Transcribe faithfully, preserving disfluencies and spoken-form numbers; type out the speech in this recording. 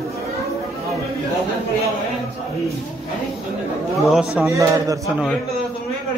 बहुत शानदार दर्शन हुए।